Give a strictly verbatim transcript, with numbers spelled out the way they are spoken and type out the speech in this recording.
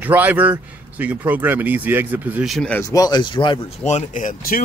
Driver, so you can program an easy exit position as well as drivers one and two.